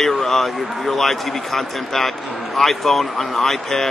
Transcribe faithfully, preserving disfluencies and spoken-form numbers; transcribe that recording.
Your, uh, your, your live T V content back, mm-hmm. iPhone, on an iPad.